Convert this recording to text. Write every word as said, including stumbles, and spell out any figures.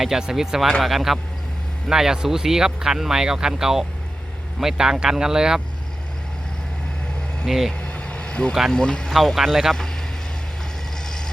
จะสวิตสวัสดกว่ากันครับ น่าจะสูสีครับคันใหม่กับคันเก่า ไม่ต่างกันกันเลยครับ นี่ ดูการหมุนเท่ากันเลยครับ